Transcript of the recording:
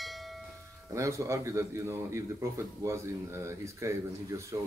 And I also argue that, you know, if the Prophet was in his cave and he just showed